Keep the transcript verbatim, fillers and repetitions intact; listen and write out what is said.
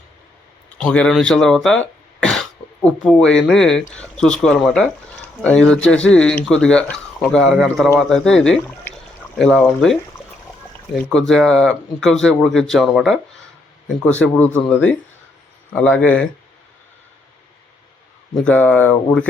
ఒక ఇరవై నిమిషాల తర్వాత ఉప్పు అవన్నీ చూసుకోవాలన్నమాట. ఇది వచ్చేసి ఇంకొద్దిగా ఒక అరగంట తర్వాత అయితే ఇది ఇలా ఉంది. ఇంకొద్దిగా ఇంకొద్దిసేపు ఉడికించామన్నమాట. ఇంకోసేపు ఉడుకుతుంది అది. అలాగే మీకు ఉడికే.